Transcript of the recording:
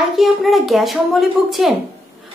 তাই কি আপনারা গ্যাস অম্বলে ভুগছেন?